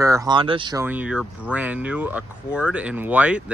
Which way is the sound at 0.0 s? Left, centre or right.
Centre.